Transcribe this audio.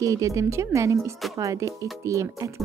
Qeyd edim ki, mənim istifadə etdiyim ət